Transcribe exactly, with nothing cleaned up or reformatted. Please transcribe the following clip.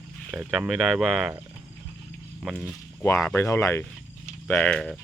แต่จำไม่ได้ว่า มันกว่าไปเท่าไหร่ แต่